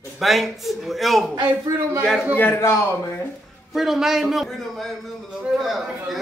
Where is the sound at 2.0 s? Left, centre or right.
Centre.